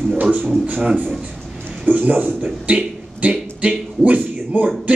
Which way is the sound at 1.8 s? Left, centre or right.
Right.